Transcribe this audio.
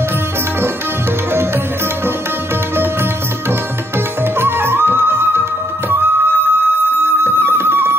(no speech)